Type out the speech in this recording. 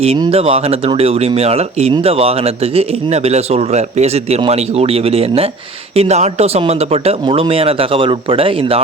இந்த வாகனத்தினுடைய உரிமையாளர் இந்த வாகனத்துக்கு என்ன விலை சொல்கிறார், பேசி தீர்மானிக்கக்கூடிய விலை என்ன, இந்த ஆட்டோ சம்பந்தப்பட்ட முழுமையான தகவல் உட்பட இந்த.